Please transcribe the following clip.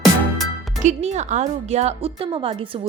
ಕಿಡ್ನಿಯ ಆರೋಗ್ಯ ಉತ್ತಮವಾಗಿಸುವುದು.